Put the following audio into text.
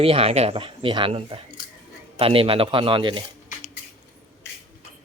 วิหารก็ได้ปะวิหารนั่นไป ตอนนี้มาหลวงพ่อนอนอยู่นี่